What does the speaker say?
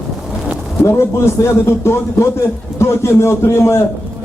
Народ буде стояти тут доти, доки не отримає.